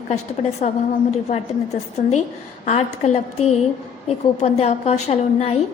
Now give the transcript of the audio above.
కష్టపడే స్వభావం రివార్డుని తెస్తుంది. ఆర్థిక లబ్ధి మీకు పొందే అవకాశాలు ఉన్నాయి.